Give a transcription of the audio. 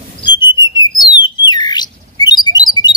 (no speech)